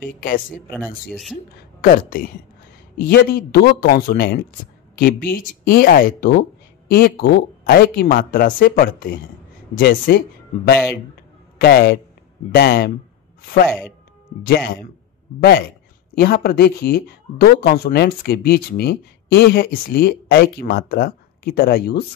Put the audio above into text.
पे कैसे प्रोनाउंसिएशन करते हैं। यदि दो कॉन्सोनेंट्स के बीच ए आए तो ए को ऐ की मात्रा से पढ़ते हैं, जैसे bed, cat, dam, fat, jam, bag. यहाँ पर देखिए दो कॉन्सोनेंट्स के बीच में ए है इसलिए ऐ की मात्रा की तरह यूज।